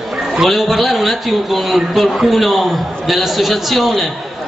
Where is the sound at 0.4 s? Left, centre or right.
Centre.